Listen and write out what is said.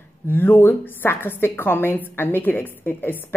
low, sarcastic comments and make it